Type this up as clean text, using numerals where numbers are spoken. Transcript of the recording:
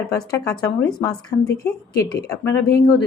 4-5টা কাঁচামরিচ মাঝখান থেকে কেটে, আপনারা ভেঙেও।